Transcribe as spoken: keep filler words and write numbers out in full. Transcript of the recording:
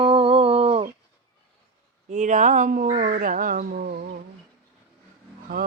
Ram Ram.